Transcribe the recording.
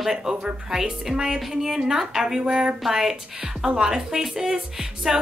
Bit overpriced in my opinion. Not everywhere, but a lot of places. So